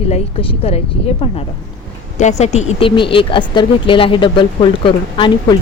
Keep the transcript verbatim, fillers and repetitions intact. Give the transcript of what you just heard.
शिलाई कशी करायची हे पाहणार आहोत. त्यासाठी इथे मी एक अस्तर घेतलेला आहे डबल फोल्ड करून आणि फोल्डिंग.